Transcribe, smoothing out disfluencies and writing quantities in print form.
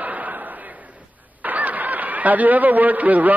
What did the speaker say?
Have you ever worked with